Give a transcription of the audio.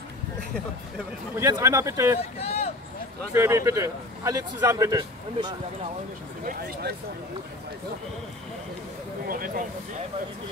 Und jetzt einmal bitte, querbeet bitte. Alle zusammen bitte.